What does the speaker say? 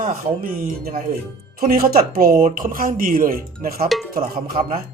เขามียังไงเอ่ยช่วงนี้เขาจัดโปรค่อนข้างดีเลยนะครับสำหรับคำครับนะ